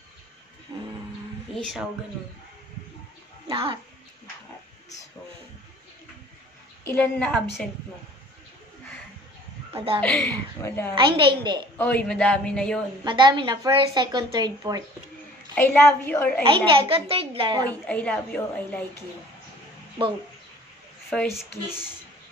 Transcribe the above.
Isaw, ganun. Lahat. Lahat. So, ilan na absent mo? Madami na. Madami. Ay, hindi, hindi. Oy, madami na yon. Madami na. First, second, third, fourth. I love you or I Ay, hindi. Hanggang Like you? Third lang. Oy, I love you or I like you? Both. First kiss.